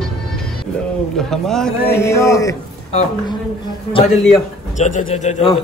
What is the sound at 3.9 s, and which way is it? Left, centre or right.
A man's voice, centre.